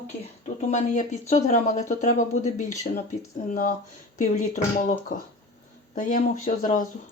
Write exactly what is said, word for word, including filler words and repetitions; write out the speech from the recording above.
Тут у мене є п'ятсот грам, але то треба буде більше на, під, на пів літру молока. Даємо все зразу.